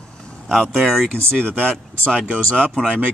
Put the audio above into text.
Out there you can see that that side goes up. When I make